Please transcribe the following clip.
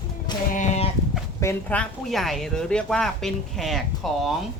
แขกเป็นพระผู้ใหญ่หรือเรียกว่าเป็นแขกของ